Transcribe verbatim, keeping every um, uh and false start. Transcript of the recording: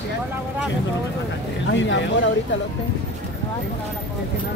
Ay, mi amor, ahorita lo tengo.